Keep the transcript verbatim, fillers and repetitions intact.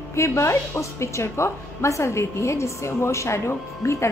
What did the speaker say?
फिर बर्ड उस पिक्चर को मसल देती है जिससे वो शेडो भी।